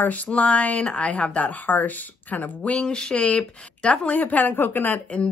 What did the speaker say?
Harsh line. I have that harsh kind of wing shape. Definitely have Pannacoconut in